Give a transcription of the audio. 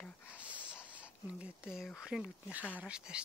Ингээд үхрийн нүднийхээ араар.